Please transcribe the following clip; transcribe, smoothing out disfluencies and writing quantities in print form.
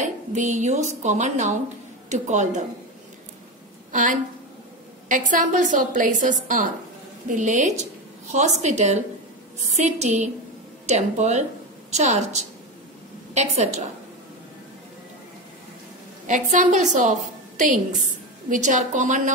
We use common noun to call them. And examples of places are village, hospital, city, temple, church, etc. Examples of things which are common.